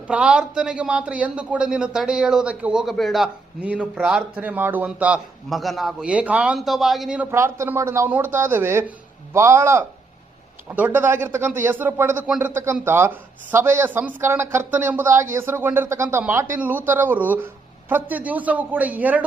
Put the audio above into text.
ಪ್ರಾರ್ಥನೆಗೆ ಮಾತ್ರ ಎಂದು ಕೂಡ ನೀನು ತಡೆ ಹೇಳುವುದಕ್ಕೆ ಹೋಗಬೇಡ. ನೀನು ಪ್ರಾರ್ಥನೆ ಮಾಡುವಂಥ ಮಗನಾಗು. ಏಕಾಂತವಾಗಿ ನೀನು ಪ್ರಾರ್ಥನೆ ಮಾಡು. ನಾವು ನೋಡ್ತಾ ಇದ್ದೇವೆ, ಬಹಳ ದೊಡ್ಡದಾಗಿರ್ತಕ್ಕಂಥ ಹೆಸರು ಪಡೆದುಕೊಂಡಿರ್ತಕ್ಕಂಥ ಸಭೆಯ ಸಂಸ್ಕರಣ ಕರ್ತನೆ ಎಂಬುದಾಗಿ ಹೆಸರುಗೊಂಡಿರ್ತಕ್ಕಂಥ ಮಾರ್ಟಿನ್ ಲೂಥರ್ ಅವರು ಪ್ರತಿ ದಿವಸವೂ ಕೂಡ ಎರಡು.